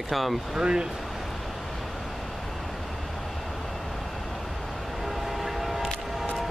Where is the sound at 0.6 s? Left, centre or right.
Right.